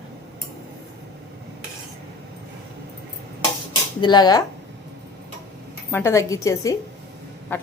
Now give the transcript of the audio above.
ఇదిలాగా మంట తగ్గించేసి.